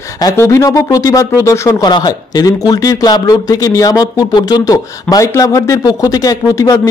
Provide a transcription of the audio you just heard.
এক অভিনব প্রতিবাদ প্রদর্শন করা হয়। এদিন কুলটির ক্লাব রোড থেকে নিয়ামতপুর পর্যন্ত বাইক লাভারদের পক্ষ থেকে এক প্রতিবাদ।